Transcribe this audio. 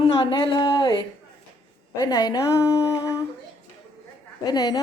นอนแน่เลย ไปไหนเนาะ ไปไหนเนาะ?